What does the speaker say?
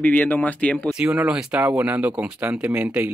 Viviendo más tiempo si uno los está abonando constantemente y